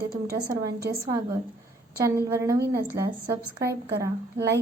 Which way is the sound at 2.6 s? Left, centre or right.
Right.